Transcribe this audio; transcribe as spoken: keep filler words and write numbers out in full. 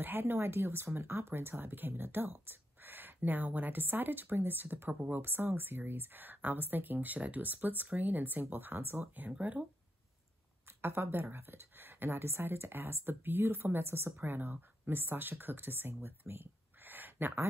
But had no idea it was from an opera until I became an adult. Now, when I decided to bring this to the Purple Robe Song Series, I was thinking, should I do a split screen and sing both Hansel and Gretel? I thought better of it, and I decided to ask the beautiful mezzo-soprano, Miss Sasha Cooke, to sing with me. Now, I